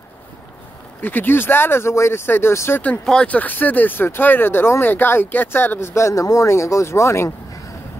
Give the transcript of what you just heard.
You could use that as a way to say there are certain parts of Chassidus or Torah that only a guy who gets out of his bed in the morning and goes running.